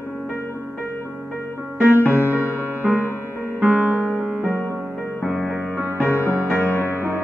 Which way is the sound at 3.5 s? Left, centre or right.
Right.